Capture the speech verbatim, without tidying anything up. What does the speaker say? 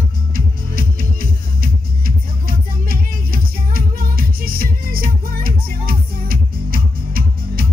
透过他没有强弱，只是交换角色。